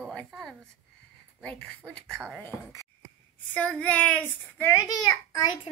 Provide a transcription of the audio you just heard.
I thought it was like food coloring. So there's 30 items.